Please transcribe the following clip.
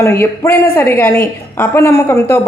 మనం ఎప్పుడైనా సరే కానీ అపనమ్మకంతో.